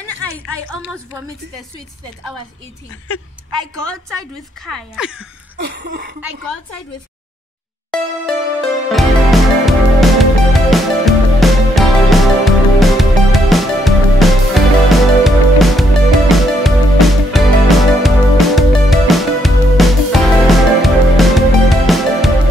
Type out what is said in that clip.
I almost vomit the sweets that I was eating. I go outside with Kaya. I go outside with.